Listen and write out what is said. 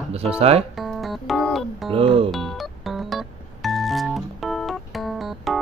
Udah selesai? Belum. Belum.